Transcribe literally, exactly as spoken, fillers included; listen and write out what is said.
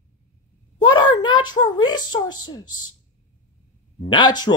What are natural resources? Natural